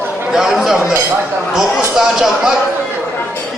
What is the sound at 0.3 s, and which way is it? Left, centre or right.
Speech, centre.